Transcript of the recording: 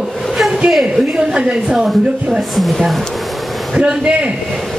함께 의논하면서 노력해왔습니다. 그런데